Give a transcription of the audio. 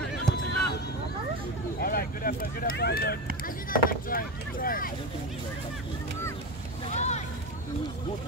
All right, good effort, Ivan. Keep trying, keep trying. I don't think he will come to. He is good.